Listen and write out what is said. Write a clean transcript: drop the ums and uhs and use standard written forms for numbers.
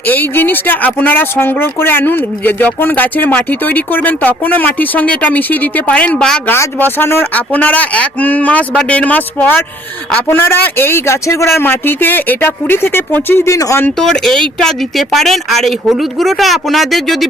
এই জিনিসটা আপনারা সংগ্রহ করে আনুন। যখন গাছের মাটি তৈরি করবেন তখনও মাটির সঙ্গে এটা মিশিয়ে দিতে পারেন, বা গাছ বসানোর আপনারা 1 মাস বা 1.5 মাস পর আপনারা এই গাছের গোড়ার মাটিতে এটা 20 থেকে 25 দিন অন্তর এইটা দিতে পারেন। আর এই হলুদ গুঁড়োটা আপনাদের যদি